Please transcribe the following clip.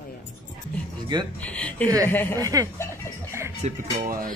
Is it good? Good. Typical.